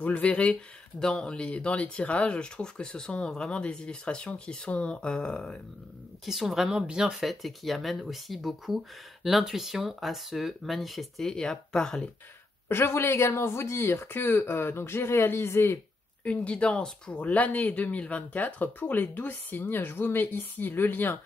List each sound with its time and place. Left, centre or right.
0.0 s speech: left
6.2 s speech: centre
12.6 s speech: left
16.3 s speech: left